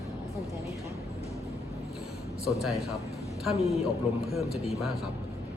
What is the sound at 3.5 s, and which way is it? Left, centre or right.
Speech, left.